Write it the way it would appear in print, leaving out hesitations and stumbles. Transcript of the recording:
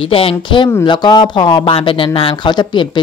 แดงเข้มแล้วก็พอบานไปนานๆเขาจะเปลี่ยนเป็น